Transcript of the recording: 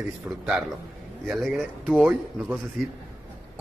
Disfrutarlo. Y alegre, tú hoy nos vas a decir.